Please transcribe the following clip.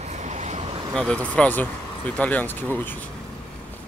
Надо эту фразу по-итальянски выучить.